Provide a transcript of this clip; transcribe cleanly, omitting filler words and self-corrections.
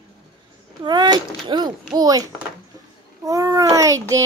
Right, oh boy. Alright then.